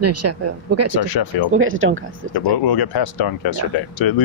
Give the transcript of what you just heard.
No, Sheffield. We'll get to Sheffield. We'll get to Doncaster. Yeah, we'll get past Doncaster Day. So at